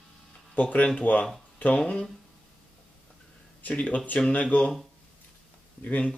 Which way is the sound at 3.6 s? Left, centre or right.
Left.